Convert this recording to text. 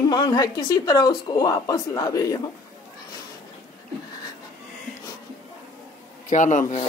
मांग है किसी तरह उसको वापस लावे यहाँ। क्या नाम है?